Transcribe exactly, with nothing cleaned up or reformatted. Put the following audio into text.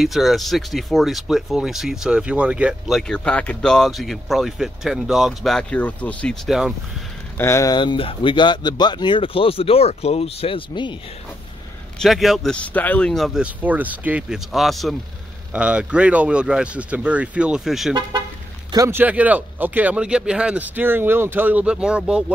Seats are a sixty forty split folding seat, so if you want to get like your pack of dogs, you can probably fit ten dogs back here with those seats down. And we got the button here to close the door. Close says me. Check out the styling of this Ford Escape. It's awesome. Uh, great all-wheel drive system, very fuel efficient. Come check it out. Okay, I'm gonna get behind the steering wheel and tell you a little bit more about what